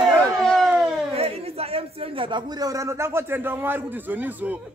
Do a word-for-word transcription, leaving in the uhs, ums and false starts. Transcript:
Ini sa M C ndada kureura, noda ngotenda Mwari Kuti zvonizvo.